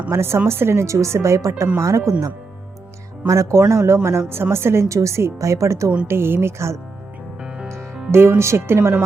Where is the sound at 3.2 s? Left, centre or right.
Right.